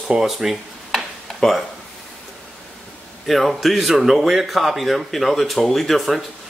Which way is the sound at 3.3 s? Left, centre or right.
Centre.